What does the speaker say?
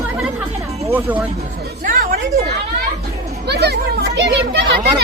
অবশ্যই অনেক দূরে। না, অনেক দূর। আমার।